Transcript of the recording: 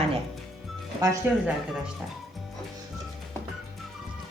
Başlıyoruz arkadaşlar.